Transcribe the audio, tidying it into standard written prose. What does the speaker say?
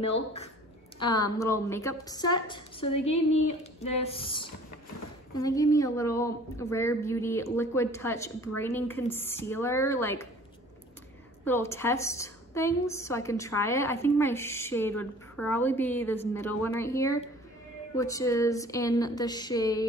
Milk little makeup set. So they gave me this, and they gave me a little Rare Beauty Liquid Touch Brightening Concealer, like little test things so I can try it. I think my shade would probably be this middle one right here, which is in the shade.